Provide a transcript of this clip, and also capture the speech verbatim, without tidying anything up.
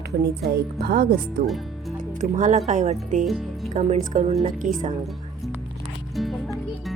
आठवणीचा एक भाग असतो. तुम्हाला काय वाटते, कमेंट्स करून नक्की सांगा.